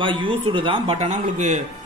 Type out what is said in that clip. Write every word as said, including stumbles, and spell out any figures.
Used தான். But ஆனால் உங்களுக்கு.